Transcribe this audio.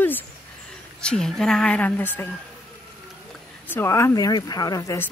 Gee, I'm gonna hide on this thing. So I'm very proud of this.